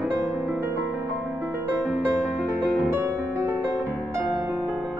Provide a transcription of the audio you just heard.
(no speech)